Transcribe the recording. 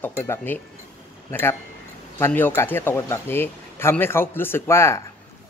ตกไปแบบนี้ นะครับ มันมีโอกาสที่จะตกไปแบบนี้ทำให้เขารู้สึกว่า